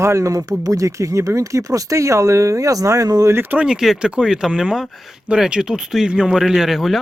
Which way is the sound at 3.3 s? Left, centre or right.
Right.